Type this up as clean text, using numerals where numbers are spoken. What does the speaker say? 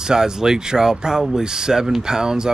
Size lake trout, probably 7 pounds, I